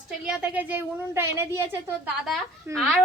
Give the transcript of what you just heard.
Australia থেকে যে উনুনটা এনে দিয়েছে তোর দাদা, আর।